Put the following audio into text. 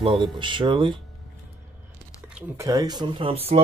Slowly but surely. Okay, sometimes slow.